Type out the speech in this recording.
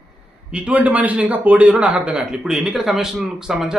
ఇటువంటి మనిషిని ఇంకా పోటీ నాకు అర్థం కావట్లేదు. ఇప్పుడు ఎన్నికల కమిషన్కి సంబంధించి.